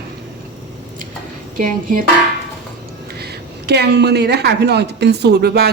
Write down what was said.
แกงเห็ด แกงมื้อนี้นะคะพี่น้องจะเป็นสูตรแบบว่า